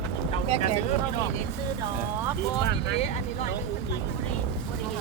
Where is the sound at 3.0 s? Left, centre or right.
Left.